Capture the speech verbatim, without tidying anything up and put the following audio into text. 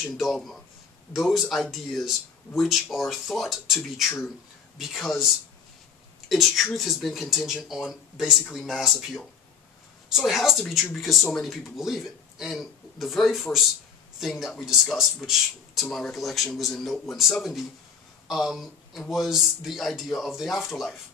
Dogma, those ideas which are thought to be true because its truth has been contingent on basically mass appeal. So it has to be true because so many people believe it. And the very first thing that we discussed, which to my recollection was in note one seventy, um, was the idea of the afterlife.